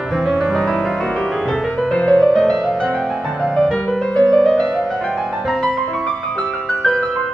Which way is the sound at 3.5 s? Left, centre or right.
Centre.